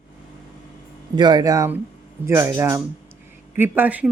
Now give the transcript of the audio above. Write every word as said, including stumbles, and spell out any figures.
জয় রাম, জয় রাম। কৃপা।